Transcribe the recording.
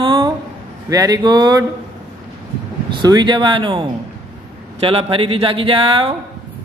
Very good, સૂઈ જવાનું. ચલો, ફરીથી જાગી જાઓ.